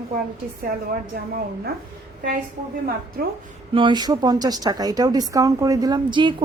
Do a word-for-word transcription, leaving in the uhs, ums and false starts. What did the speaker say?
কোয়ালিটির সালোয়ার, জামা, ওড়না। প্রাইস পড়বে মাত্র নয়শো পঞ্চাশ টাকা। এটাও ডিসকাউন্ট করে দিলাম। যে।